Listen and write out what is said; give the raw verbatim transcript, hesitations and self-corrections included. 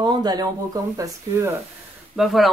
D'aller en brocante parce que euh, bah voilà,